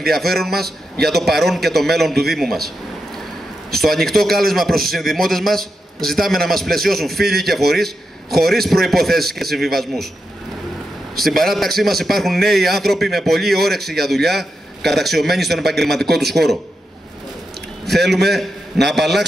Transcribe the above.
Ενδιαφέρον μας για το παρόν και το μέλλον του Δήμου μας. Στο ανοιχτό κάλεσμα προς τους συνδημότες μας ζητάμε να μας πλαισιώσουν φίλοι και φορείς, χωρίς προϋποθέσεις και συμβιβασμούς. Στην παράταξή μας υπάρχουν νέοι άνθρωποι με πολλή όρεξη για δουλειά, καταξιωμένοι στον επαγγελματικό τους χώρο. Θέλουμε να απαλλάξουμε